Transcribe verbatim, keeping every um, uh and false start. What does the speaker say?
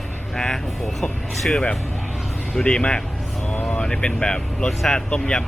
นะโอ้โห ชื่อแบบ ดูดีมาก อ๋อ นี่เป็นแบบรสชาติต้มยำ